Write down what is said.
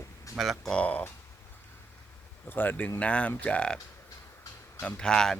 มะละกอ แล้วก็ดึงน้ำจาก ลำธาร